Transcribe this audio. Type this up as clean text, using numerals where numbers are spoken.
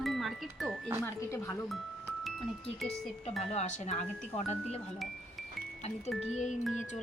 Market তো, এই মার্কেটে ভালো মানে কেকের শেপটা ভালো আসে না, আগের থেকে অর্ডার দিলে ভালো হয়। আমি তো গিয়েই নিয়ে চলে।